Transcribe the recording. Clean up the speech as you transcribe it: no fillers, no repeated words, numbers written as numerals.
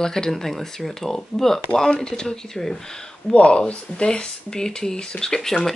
Like I didn't think this through at all. But what I wanted to talk you through was this beauty subscription, which